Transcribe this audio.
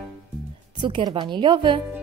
Cukier waniliowy.